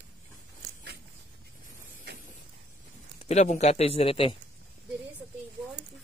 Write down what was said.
Pila pong cottage dire te? Dire sa table.